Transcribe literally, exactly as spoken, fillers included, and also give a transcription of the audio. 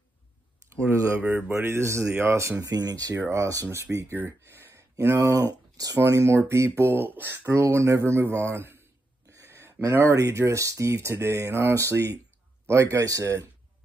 What is up, everybody? This is the Awesome Phoenix here, awesome speaker. You know, it's funny, more people scroll and never move on. I mean, I already addressed Steve today, and honestly, like I said,